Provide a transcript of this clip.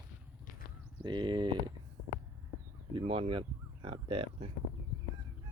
นี่ พี่ม่อนก็อาบแดดนะ